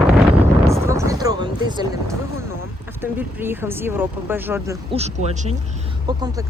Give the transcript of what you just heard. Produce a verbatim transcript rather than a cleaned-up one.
З двохлітровим дизельним двигуном. Автомобіль приїхав з Європи без жодних ушкоджень. По комплектації.